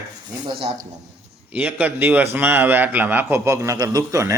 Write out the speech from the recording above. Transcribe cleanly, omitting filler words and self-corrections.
એ બસ આટલામાં. એક જ દિવસમાં હવે આટલામાં આખો પગ નકર દુખતો ને.